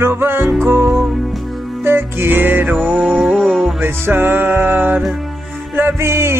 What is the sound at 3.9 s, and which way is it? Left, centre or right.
Music, right.